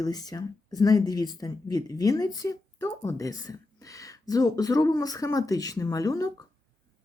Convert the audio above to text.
Знайди відстань від Вінниці до Одеси. Зробимо схематичний малюнок.